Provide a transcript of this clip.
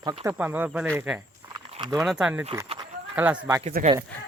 फक्त 15 रुपयाला एक आहे. दोनच आणले ते खलास, बाकीचं काय.